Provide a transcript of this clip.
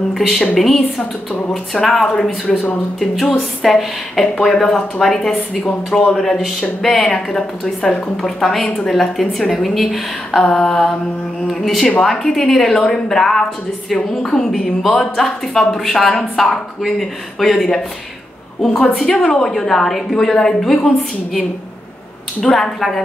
Cresce benissimo, è tutto proporzionato, le misure sono tutte giuste e poi abbiamo fatto vari test di controllo, reagisce bene anche dal punto di vista del comportamento, dell'attenzione, quindi dicevo, anche tenere loro in braccio, gestire comunque un bimbo già ti fa bruciare un sacco, quindi voglio dire, un consiglio ve lo voglio dare, vi voglio dare due consigli durante la